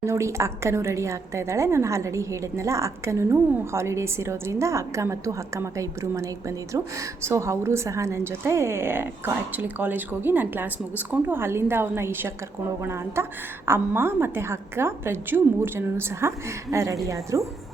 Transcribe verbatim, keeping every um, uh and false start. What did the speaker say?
ನೋಡಿ, ಅಕ್ಕನೂ ರೆಡಿ ಆಗ್ತಾ ಇದ್ದಾಳೆ. ನಾನು ಆಲ್ರೆಡಿ ಹೇಳಿದ್ನಲ್ಲ, ಅಕ್ಕನೂ ಹಾಲಿಡೇಸ್ ಇರೋದ್ರಿಂದ ಅಕ್ಕ ಮತ್ತು ಅಕ್ಕ ಮಗ ಇಬ್ಬರು ಮನೆಗೆ ಬಂದಿದ್ದರು. ಸೊ ಅವರು ಸಹ ನನ್ನ ಜೊತೆ ಆ್ಯಕ್ಚುಲಿ ಕಾಲೇಜ್ಗೆ ಹೋಗಿ ನಾನು ಕ್ಲಾಸ್ ಮುಗಿಸ್ಕೊಂಡು ಅಲ್ಲಿಂದ ಅವ್ರನ್ನ ಈಶಾಗೆ ಕರ್ಕೊಂಡು ಹೋಗೋಣ ಅಂತ ಅಮ್ಮ ಮತ್ತು ಅಕ್ಕ, ಪ್ರಜ್ಜು ಮೂರು ಜನರೂ ಸಹ ರೆಡಿಯಾದರು.